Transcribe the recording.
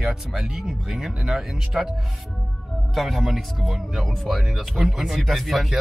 Zum Erliegen bringen in der Innenstadt. Damit haben wir nichts gewonnen. Ja, und vor allen Dingen, dass wir im Prinzip den Verkehr